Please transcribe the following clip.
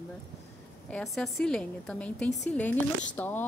Essa é a Silene. Também tem Silene no estoque.